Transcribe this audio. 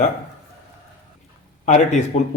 അര ടീസ്പൂൺ.